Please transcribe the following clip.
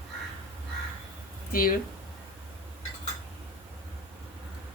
तीळ.